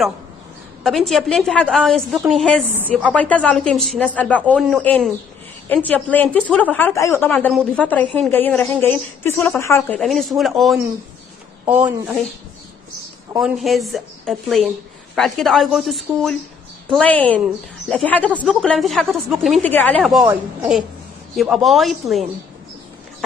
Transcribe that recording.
طب انت يا plane في حاجة؟ يسبقني his، يبقى by تزعل وتمشي. نسأل بقى on و in. انت يا plane في سهولة في الحركة؟ أيوه طبعا، ده المضيفات رايحين جايين رايحين جايين، في سهولة في الحركة. يبقى مين السهولة؟ On، on اهي، on his plane. بعد كده I go to school plane. لا في حاجة تسبقك؟ لا مفيش حاجة تسبقني. مين تجري عليها؟ By اهي، يبقى by plane.